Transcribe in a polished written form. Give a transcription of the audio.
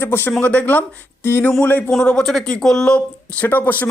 পশ্চিমবঙ্গে দেখলাম, তৃণমূল এই 15 বছরে কী করলো সেটাও পশ্চিমবঙ্গে।